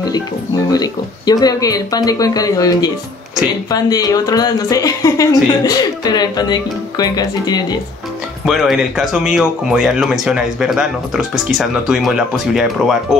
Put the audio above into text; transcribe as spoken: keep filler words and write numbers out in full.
Muy rico, muy muy rico. Yo creo que el pan de Cuenca le doy un diez. Sí. El pan de otro lado, no sé. Sí. Pero el pan de Cuenca sí tiene diez. Bueno, en el caso mío, como Diane lo menciona, es verdad, nosotros pues quizás no tuvimos la posibilidad de probar.